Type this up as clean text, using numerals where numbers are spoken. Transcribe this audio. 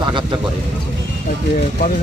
আঘাতটা করে। কবে?